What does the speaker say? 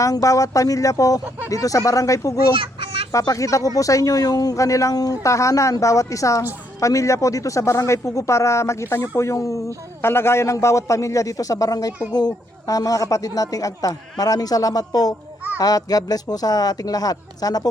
Ang bawat pamilya po dito sa Barangay Pugo. Papakita ko po sa inyo yung kanilang tahanan, bawat isang pamilya po dito sa Barangay Pugo para makita nyo po yung kalagayan ng bawat pamilya dito sa Barangay Pugo, mga kapatid nating Agta. Maraming salamat po at God bless po sa ating lahat. Sana po.